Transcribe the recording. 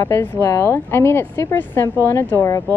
As well. I mean, it's super simple and adorable.